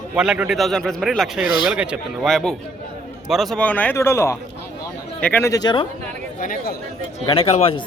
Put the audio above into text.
1,20,000 friends. మరి 1,20,000గా చెప్తున్నారు. వాయబు భరోసా బాగున్నాయి దూడలు. ఎక్కడి నుంచి వచ్చారు? గణేకల్ వాసి.